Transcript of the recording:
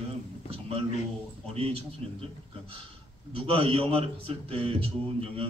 정말로 어린이 청소년들, 그러니까 누가 이 영화를 봤을 때 좋은 영향.